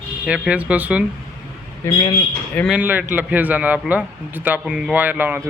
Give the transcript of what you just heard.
या फेजपासून हे main लाईटला phase जाणार आपला, जिथं आपण वायर लावणार.